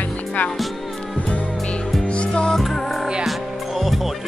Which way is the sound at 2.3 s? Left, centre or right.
Centre.